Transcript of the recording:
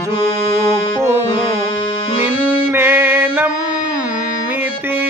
చూపుము నిన్నే నమ్మితి.